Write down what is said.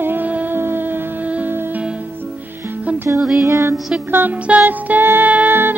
Until the answer comes, I stand.